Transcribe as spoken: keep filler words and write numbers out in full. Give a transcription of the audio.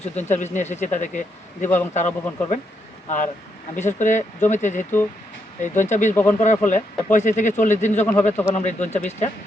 কিছু দঞ্চা বীজ নিয়ে এসেছি, তাদেরকে দিব এবং তারাও বপন করবেন। আর বিশেষ করে জমিতে যেহেতু এই দঞ্চা বীজ বপন করার ফলে পঁয়ত্রিশ থেকে চল্লিশ দিন যখন হবে তখন আমরা এই দঞ্চা বীজটা।